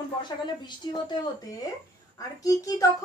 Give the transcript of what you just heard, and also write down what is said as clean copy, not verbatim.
বর্ষাকালে বৃষ্টি হতে হতে আর কি কি তখন।